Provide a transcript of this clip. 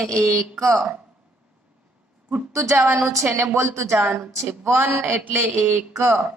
એક. ઘૂંટતું જવાનું છે ને બોલતું જવાનું છે. વન એટલે એક.